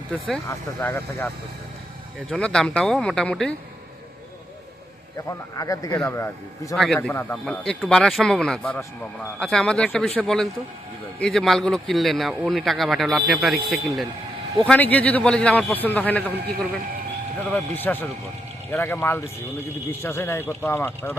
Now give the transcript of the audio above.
করতেছে। আসতেছে, আগের থেকে আসতেছে। এজন্য দামটাও মোটামুটি এখন আগের দিকে যাবে আর কি, পিছনে থাকবে আগের দিকে না দামটা। মানে একটু বাড়ার সম্ভাবনা আছে। বাড়ার সম্ভাবনা। আচ্ছা, আমাদের একটা বিষয় বলেন তো, জি ভাই। এই যে মালগুলো কিনলেন, উনি টাকা পাঠালো, আপনি আপনার রিক্সে কিনলেন, ওখানে গিয়ে যদি বলে যে আমার পছন্দ হয় না, তখন কি করবেন? এটা তো ভাই বিশ্বাসের উপর। এর আগে মাল দিছি, উনি যদি বিশ্বাসই নাই করতো আমার, তাহলে।